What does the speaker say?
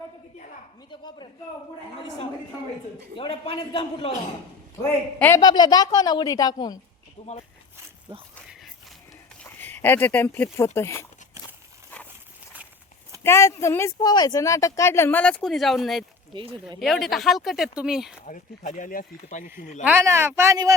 मी त्या कोपऱ्यात एवढ्या पाण्यात घाम फुटला होता. ए बाबल्या, दाखव ना उडी टाकून. At a time flip होतोय. काय मीच पोवायचं नाटक काढलं आणि मलाच कुणी जाऊन नाही. एवढी तर हलकट आहेत तुम्ही. अरे, तू खाली आली असती तर पाणी ठेवून. हा ना, पाणी.